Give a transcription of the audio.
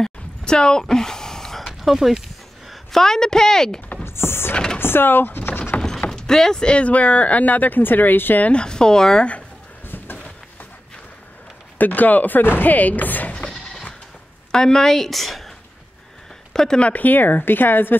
So hopefully find the pig. So this is where another consideration for the goat, for the pigs, I might put them up here because with